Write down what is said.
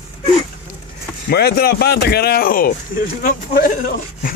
Muévete la pata, carajo. No puedo.